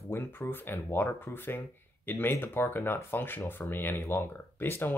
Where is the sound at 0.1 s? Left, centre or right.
Left.